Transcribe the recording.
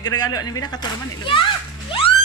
Regalo ni Bila katuro man ilo.